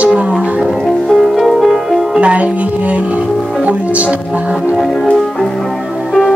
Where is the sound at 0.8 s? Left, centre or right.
Centre.